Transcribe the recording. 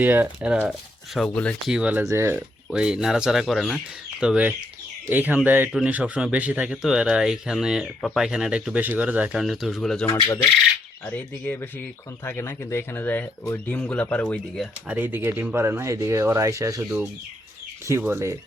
এরা সবগুলো কি বলে যে ওই নাড়াচাড়া করে না, তবে এইখান দিয়ে একটু নিয়ে সবসময় বেশি থাকে, তো এরা এইখানে পায়খানাটা একটু বেশি করে, যার কারণে তুষগুলো জমাট বাঁধে। আর এইদিকে বেশিক্ষণ থাকে না, কিন্তু এখানে যায় ওই ডিমগুলা পারে ওইদিকে, আর এইদিকে ডিম পারে না। এইদিকে ওরা আইসা শুধু কি বলে।